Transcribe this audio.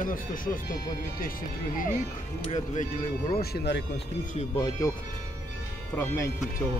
96 по 2002 рік уряд виділив гроші на реконструкцію багатьох фрагментів цього.